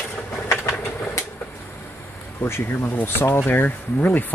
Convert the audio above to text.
Of course, you hear my little saw there. I'm really